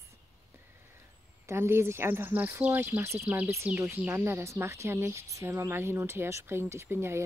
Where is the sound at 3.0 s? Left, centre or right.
Right.